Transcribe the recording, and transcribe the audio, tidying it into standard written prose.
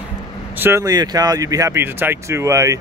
Certainly a car you'd be happy to take to a